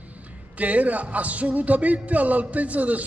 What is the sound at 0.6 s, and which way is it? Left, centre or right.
A man's voice, right.